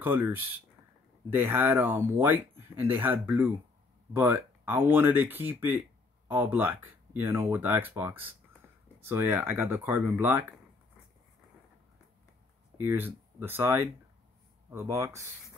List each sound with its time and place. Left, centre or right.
0.0 s speech: centre
12.8 s speech: centre